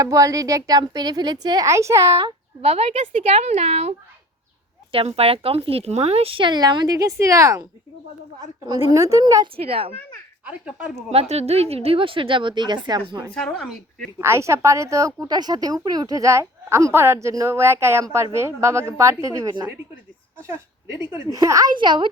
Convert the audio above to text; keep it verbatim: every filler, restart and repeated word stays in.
আব্বু অলরেডি একটা আম পেরে ফেলেছে। আয়শা, বাবার কাছ থেকে আম নাও। আম পাড়া কমপ্লিট। মাশাআল্লাহ, আমাদের গাছের আম, আমাদের নতুন গাছের আম। আরেকটা পারবো বাবা। মাত্র দুই দুই বছর যাবত এই গাছে আম হয়। ছাড়ো, আমি রেডি করছি। আয়শা পারে তো কুটার সাথে উপরে উঠে যায় আম পাড়ার জন্য। ও একাই আম পারবে, বাবাকে পারতে দিবে না। রেডি করে দিচ্ছি, আসো আসো, রেডি করে দিচ্ছি। আয়শা।